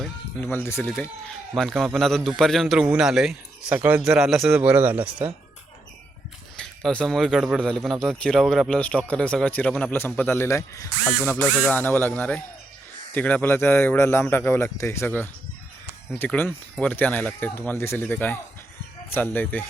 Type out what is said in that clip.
तुम्हाला दिसेल इथे बांधकाम. आपण आता दुपारच्या नंतर ऊन आलं आहे, सकाळच जर आलं असतं तर बरं झालं असतं. पावसामुळे गडबड झाली. पण आता चिरा वगैरे आपल्याला स्टॉक करायला सगळा चिरा पण आपला संपत आलेला आहे. खालतून आपल्याला सगळं आणावं लागणार आहे. तिकडे आपल्याला त्या एवढ्या लांब टाकावं लागतं आहे सगळं आणि तिकडून वरती आणायला लागतं आहे. तुम्हाला दिसेल इथे काय चाललं आहे ते.